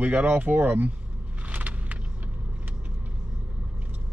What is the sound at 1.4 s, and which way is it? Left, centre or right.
Vehicle, right.